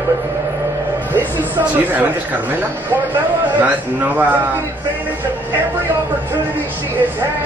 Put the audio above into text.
Sí, realmente es Carmella. No, no va.